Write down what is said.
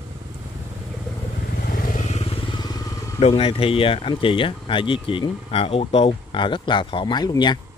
Đường này thì anh chị di chuyển ô tô rất là thoải mái luôn nha.